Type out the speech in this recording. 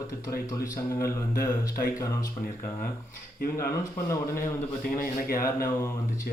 துறை தொழிற்சங்கங்கள் வந்து ஸ்ட்ரைக் அனௌன்ஸ் பண்ணியிருக்காங்க. இவங்க அனௌன்ஸ் பண்ண உடனே வந்து பார்த்திங்கன்னா எனக்கு யார் ஞாபகம் வந்துச்சு.